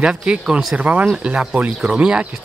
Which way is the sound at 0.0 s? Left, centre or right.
Right.